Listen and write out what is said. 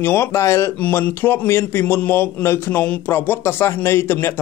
ញាប់ដែលមិនធ្លាប់មានពីមុនមកនៅក្នុងប្រវត្តិសាស្ត្រនៃទំនាក់។